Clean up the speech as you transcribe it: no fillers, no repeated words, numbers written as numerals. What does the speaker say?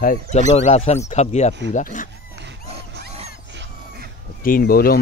है, चलो राशन खप गया पूरा। 3 बोरों।